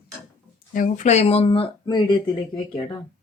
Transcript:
ഞങ്ങൾക്ക് ഫ്ലെയിം ഒന്ന് മീഡിയത്തിലേക്ക് വെക്കാം കേട്ടോ.